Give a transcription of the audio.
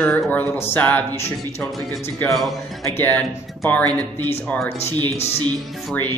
Or a little salve, you should be totally good to go. Again, barring that these are THC free.